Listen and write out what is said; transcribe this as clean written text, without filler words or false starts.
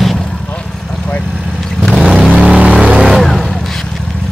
Oh, not quite.